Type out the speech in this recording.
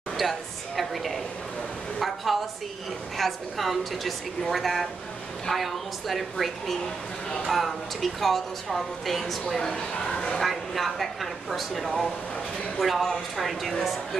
Does every day. Our policy has become to just ignore that. I almost let it break me, to be called those horrible things when I'm not that kind of person at all, when all I was trying to do was good.